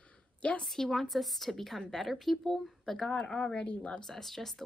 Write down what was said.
Yes, he wants us to become better people, but God already loves us just the